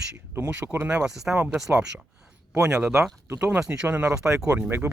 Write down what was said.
тому що коренева система буде слабша. Поняли, да? Тут у нас нічого не наростає корнем. Якби